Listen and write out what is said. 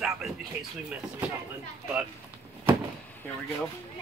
Stop it in case we miss or something. But here we go.